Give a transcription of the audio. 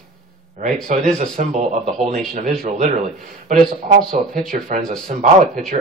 All right? So it is a symbol of the whole nation of Israel, literally. But it's also a picture, friends, a symbolic picture.